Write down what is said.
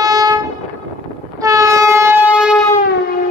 (no speech)